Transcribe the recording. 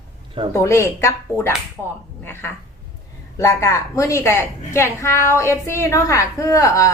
ครับ ตัวเลขกับปู่ดำพร้อมนะคะ แล้วก็มื้อนี้ก็แจ้งข่าว FC เนาะค่ะ คือ